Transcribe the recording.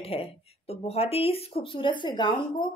है। तो बहुत ही इस खूबसूरत से गाउन को।